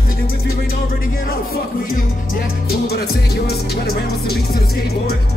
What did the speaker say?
To do if you ain't already in, I don't fuck with you. Yeah, fool, but I take yours. Run around with some beats on a skateboard.